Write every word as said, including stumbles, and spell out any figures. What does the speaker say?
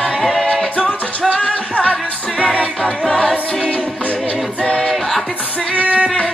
Don't you try to hide your secret. I can see it.